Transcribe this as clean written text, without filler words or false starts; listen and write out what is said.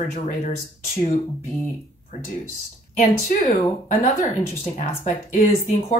Refrigerators to be produced. And two, another interesting aspect is the incorporation.